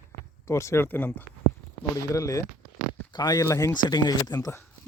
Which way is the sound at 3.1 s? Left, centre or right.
Left.